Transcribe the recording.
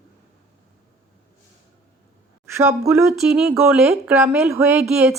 সবগুলো চিনি গলে ক্যারামেল হয়ে গিয়েছে।